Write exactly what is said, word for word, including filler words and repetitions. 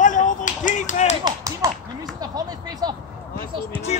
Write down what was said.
Alle oben Tiefe! Timo, Timo, wir müssen da vorne besser. Besser spielen.